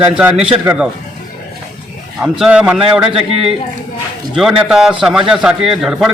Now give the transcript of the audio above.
त्यांचा निषेध करत आहोत. आमचं म्हणणं एवढंच आहे की जो नेता समाजासाठी धडपड.